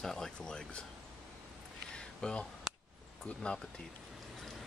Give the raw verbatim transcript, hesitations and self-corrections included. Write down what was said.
Not like the legs. Well, guten Appetit.